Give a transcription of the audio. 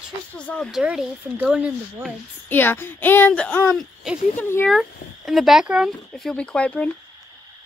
Tris was all dirty from going in the woods. Yeah, and if you can hear in the background, if you'll be quiet, Bryn.